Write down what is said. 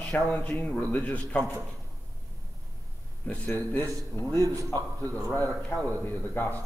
Challenging religious comfort. This lives up to the radicality of the gospel.